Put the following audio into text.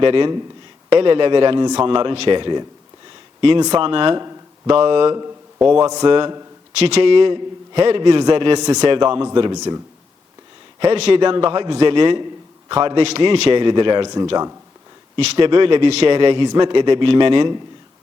El ele veren insanların şehri. İnsanı, dağı, ovası, çiçeği, her bir zerresi sevdamızdır bizim. Her şeyden daha güzeli kardeşliğin şehridir Erzincan. İşte böyle bir şehre hizmet edebilmenin